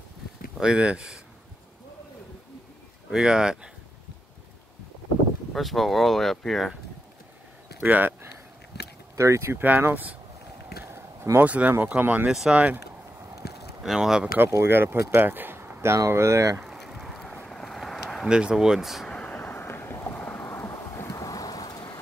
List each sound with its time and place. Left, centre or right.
0.6 s speech: centre
3.1 s speech: centre
5.5 s speech: centre
7.8 s speech: right
9.1 s speech: right
9.6 s speech: right
11.3 s speech: right
12.3 s speech: centre
13.8 s speech: centre
14.4 s speech: right
16.6 s vehicle: centre
19.0 s thunder: centre; by 21.1 s left
21.1 s thunder: left